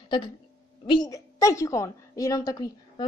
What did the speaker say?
Tak teďkon, jenom takový.